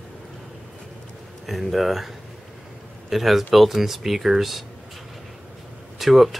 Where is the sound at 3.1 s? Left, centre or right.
Centre.